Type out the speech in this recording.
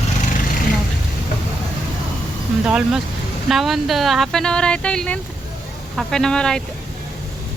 ನೋಡ್ರಿ, ಒಂದು ಆಲ್ಮೋಸ್ಟ್ ನಾವೊಂದು half an hour ಆಯ್ತಾ ಇಲ್ಲಿ ನಿಂತು? Half an hour ಆಯ್ತು.